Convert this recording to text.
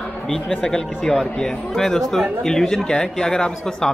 बीच में शकल किसी और की है। इसमें दोस्तों इल्यूजन क्या है कि अगर आप इसको सामने